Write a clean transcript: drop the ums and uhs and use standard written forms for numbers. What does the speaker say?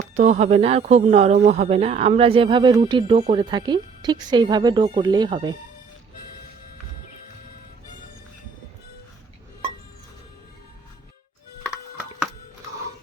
শক্তও হবে না আর খুব নরমও হবে না। আমরা যেভাবে রুটির ডো করে থাকি ঠিক সেইভাবে ডো করলেই হবে।